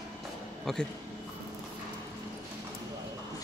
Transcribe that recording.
OK。